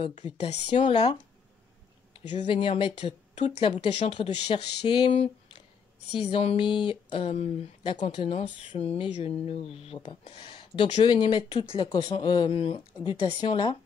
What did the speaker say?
Glutathion là. Je vais venir mettre toute la bouteille. Je suis en train de chercher s'ils ont mis la contenance, mais je ne vois pas. Donc, je vais venir mettre toute la glutathion là.